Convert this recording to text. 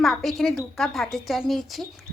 মাপে এখানে 2 কাপ ভাতের চাল নিয়েছি।